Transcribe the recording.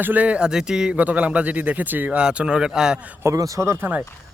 আসলে যেটি গতকাল আমরা যেটি দেখেছি চুনারুঘাট হবিগঞ্জ সদর থানায়।